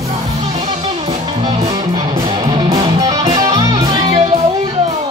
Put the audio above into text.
Y queda una.